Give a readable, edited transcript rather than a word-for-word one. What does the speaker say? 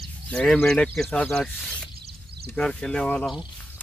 नए मेंढक के साथ आज शिकार खेलने वाला हूँ।